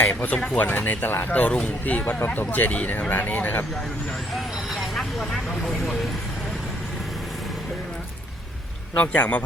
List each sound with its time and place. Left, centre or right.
0.0 s speech: left
4.4 s speech: centre
9.1 s speech: left